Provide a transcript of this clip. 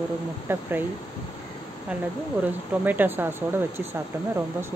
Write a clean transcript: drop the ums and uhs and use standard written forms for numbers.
ஒரு முட்டை ஃப்ரை அல்லது ஒரு டொமேட்டோ சாஸோடு வச்சு சாப்பிட்டோம்னா ரொம்ப.